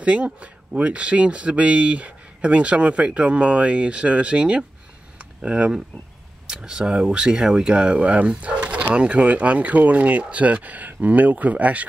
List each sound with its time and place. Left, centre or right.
0.0 s speech: right
6.5 s speech: centre